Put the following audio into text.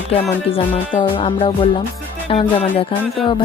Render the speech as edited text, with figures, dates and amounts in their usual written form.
কেমন কি জামা, তো আমরাও বললাম এমন জামা দেখান। তো।